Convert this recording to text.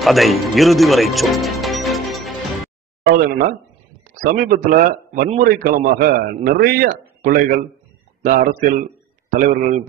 அதை இறுதி வரை சொல். அதாவது என்னன்னா, சமீபத்தில் வன்முறை களமாக நிறைய கொலைகள், இந்த அரசியல் தலைவர்களின்.